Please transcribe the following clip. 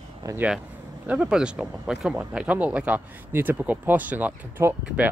And yeah, everybody's normal. Like, come on, like, I'm not like a neurotypical person that can talk better.